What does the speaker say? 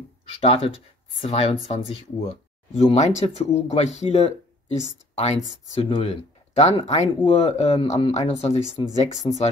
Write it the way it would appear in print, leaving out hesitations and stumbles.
Startet 22 Uhr. So, mein Tipp für Uruguay-Chile ist 1:0. Dann 1 Uhr am 21.06.